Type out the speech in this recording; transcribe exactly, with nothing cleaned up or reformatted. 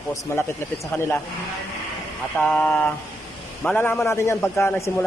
Tapos malapit-lapit sa kanila. At ah, malalaman natin yan pagka nagsimula.